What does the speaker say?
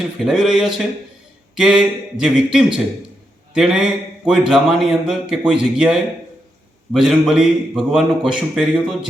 ફેલાવી રહ્યા છે કે જે વિક્ટીમ છે તેણે કોઈ ડ્રામાની અંદર કે કોઈ જગ્યાએ બજરંગબલી ભગવાનનો કોસ્ચ્યુમ પહેર્યો હતો.